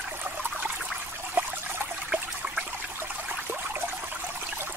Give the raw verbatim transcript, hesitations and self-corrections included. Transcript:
(no speech)